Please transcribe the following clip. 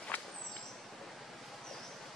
(no speech)